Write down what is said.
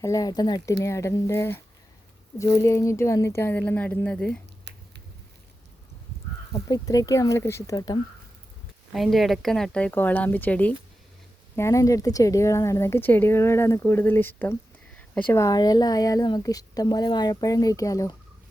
എല്ലാം ഏട്ടൻ നട്ടിന്. ഏട്ടന്റെ ജോലി കഴിഞ്ഞിട്ട് വന്നിട്ടാണ് ഇതെല്ലാം നടുന്നത്. അപ്പോൾ ഇത്രയൊക്കെ നമ്മൾ കൃഷിത്തോട്ടം. അതിന്റെ ഇടയ്ക്ക് നട്ടത് കോളാമ്പി ചെടി. ഞാൻ എന്റെ അടുത്ത് ചെടികളാണ് നടുന്നത്. എനിക്ക് ചെടികളോടാണ് കൂടുതലിഷ്ടം. പക്ഷെ വാഴയെല്ലാം ആയാലും നമുക്ക് ഇഷ്ടം പോലെ വാഴപ്പഴം കഴിക്കാമല്ലോ.